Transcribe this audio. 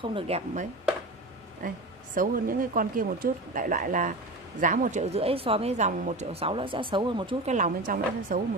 Không được đẹp mấy. Đây, xấu hơn những cái con kia một chút. Đại loại là giá 1,5 triệu so với dòng 1,6 triệu nó sẽ xấu hơn một chút, cái lòng bên trong nó sẽ xấu hơn một.